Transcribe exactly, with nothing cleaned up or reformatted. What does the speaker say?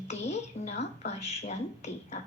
তে ন পশ্যন্তি।